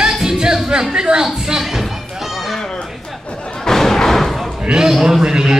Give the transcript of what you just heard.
Tag team champions better figure out something. Big horn ringer there.